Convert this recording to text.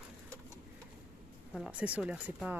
Voilà, c'est solaire, c'est pas.